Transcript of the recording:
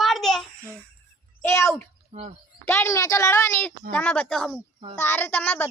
પાડ દે એ આઉટ. ત્રણ મેચો લડવાની તમે બધો હમું તારે તમે.